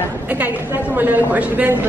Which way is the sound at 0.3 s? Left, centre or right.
Right.